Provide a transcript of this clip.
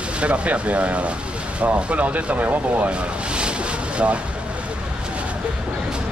这个拼拼的啦，哦，阁留这长的我无爱啊啦，来。